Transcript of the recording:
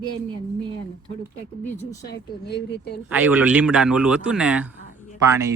બેન ને મેં ને થોડુંક કંઈક બીજું સાઈટું ને એવી રીતે. આ ઓલું લીમડાનું ઓલું હતું ને પાણી.